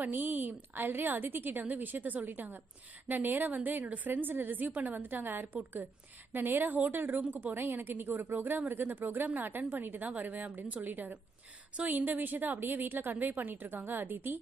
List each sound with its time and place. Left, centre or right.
0.0 s a woman's voice: right